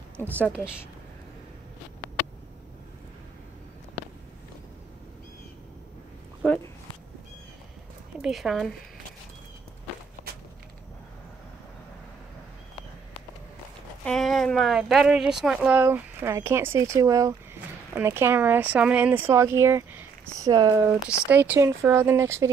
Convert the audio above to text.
It's suckish. But it'd be fun. And my battery just went low. I can't see too well on the camera, so I'm going to end this vlog here. So just stay tuned for all the next videos.